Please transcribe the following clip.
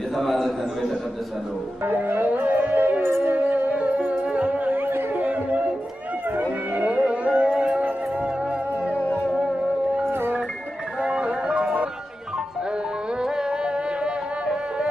የተባረከ ነው፣ የተቀደሰ ነው።